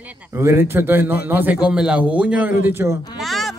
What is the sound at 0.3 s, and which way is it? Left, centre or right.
A man's voice, centre.